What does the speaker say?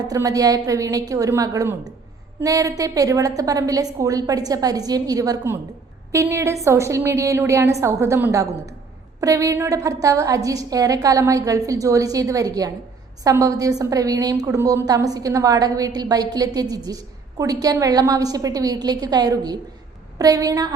ഭർത്തൃമതിയായ പ്രവീണയ്ക്ക് ഒരു മകളുമുണ്ട്. നേരത്തെ പെരുവളത്ത് പറമ്പിലെ സ്കൂളിൽ പഠിച്ച പരിചയം ഇരുവർക്കുമുണ്ട്. പിന്നീട് സോഷ്യൽ മീഡിയയിലൂടെയാണ് സൗഹൃദമുണ്ടാകുന്നത്. പ്രവീണയുടെ ഭർത്താവ് അജീഷ് ഏറെക്കാലമായി ഗൾഫിൽ ജോലി ചെയ്തു വരികയാണ്. സംഭവ ദിവസം പ്രവീണയും കുടുംബവും താമസിക്കുന്ന വാടക വീട്ടിൽ ബൈക്കിലെത്തിയ ജിജീഷ് കുടിക്കാൻ വെള്ളം ആവശ്യപ്പെട്ട് വീട്ടിലേക്ക് കയറുകയും പ്രവീണ